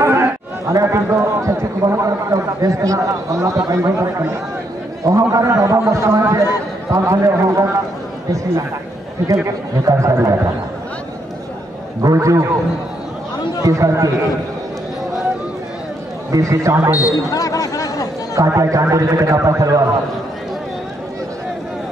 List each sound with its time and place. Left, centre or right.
0.0 s a sound: right
0.8 s a man's voice: right
9.8 s a man's voice: right
12.0 s a man's voice: right
13.7 s a man's voice: right
16.3 s a man's voice: right
17.1 s a sound: left
18.3 s a man's voice: right